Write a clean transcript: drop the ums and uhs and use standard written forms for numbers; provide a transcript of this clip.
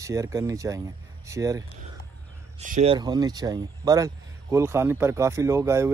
Share करनी चाहिए, share होनी चाहिए। बहरहाल कुल खानी पर काफ़ी लोग आए हुए।